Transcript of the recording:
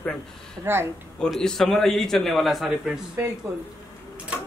Print. Right. और इस summer यही चलने वाला है सारे प्रिंट्स। बिल्कुल।